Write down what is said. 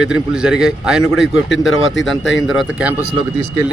బెదిరింపులు జరిగాయి. ఆయన కూడా ఇది కొట్టిన తర్వాత ఇదంతా అయిన తర్వాత క్యాంపస్ లోకి తీసుకెళ్లి.